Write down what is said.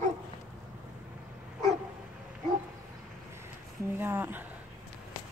We got